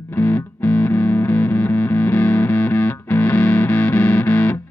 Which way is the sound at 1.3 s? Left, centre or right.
Left.